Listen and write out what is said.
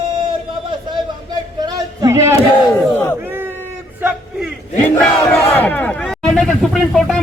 बाबासाहेब आंबेडकरांचा विजय असो. भीम शक्ती जिंदाबाद. Supreme Carta.